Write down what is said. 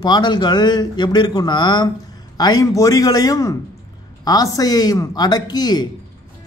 பாடல்கள் எப்படி இருக்குன்னா, ஐம்பொறிகளையும் ஆசையையும் அடக்கி.